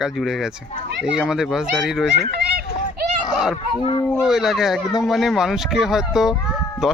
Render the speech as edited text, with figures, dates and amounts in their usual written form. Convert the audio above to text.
জুড়ে গেছে। এই আমাদের বাস দাঁড়িয়ে রয়েছে, আর পুরো এলাকা একদম মানে মানুষকে হয়তো 10।